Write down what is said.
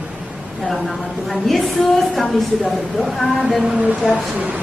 Dalam nama Tuhan Yesus kami sudah berdoa dan mengucap syukur.